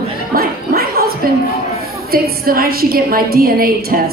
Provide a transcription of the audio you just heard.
My husband thinks that I should get my DNA test.